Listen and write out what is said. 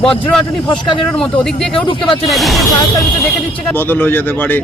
বজ্র আটনি ফসকা গেরোর মতো, ওদিক দিয়ে কেউ ঢুকতে পারছে না, এদিক দিয়ে ফায়ার সার্ভিসে দেখে দিচ্ছে। বদল হয়ে যেতে পারে।